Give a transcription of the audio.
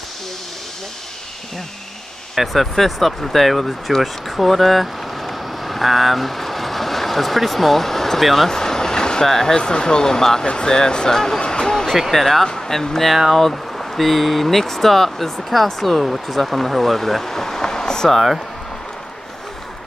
Yeah. Okay, so first stop of the day was the Jewish Quarter. It was pretty small, to be honest, but it has some cool little markets there, so check that out. And now the next stop is the castle, which is up on the hill over there. So